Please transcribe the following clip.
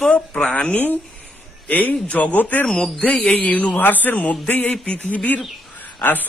প্রাণী এই জগতের মধ্যেই, এই ইউনিভার্সের মধ্যেই, এই পৃথিবীর।